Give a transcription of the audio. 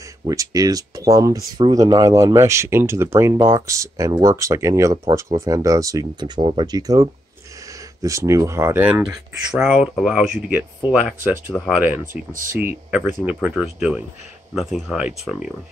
which is plumbed through the nylon mesh into the brain box and works like any other parts cooler fan does, so you can control it by G-code. This new Hotend shroud allows you to get full access to the hot end, so you can see everything the printer is doing. Nothing hides from you.